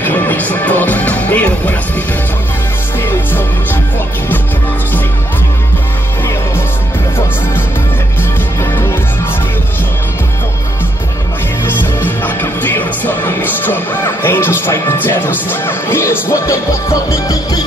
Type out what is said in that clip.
When I speak in tongues, still tongue in cheek, fuck you. Just take the feel struggle. Angels fight with devils. Here's what they want from me.